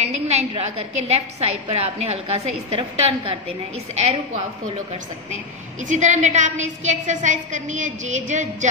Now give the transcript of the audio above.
Ending line draw करके left side पर आपने हल्का सा इस तरफ टर्न कर देना है। इस एरो को आप फॉलो कर सकते हैं। इसी तरह बेटा आपने इसकी एक्सरसाइज करनी है। जे ज।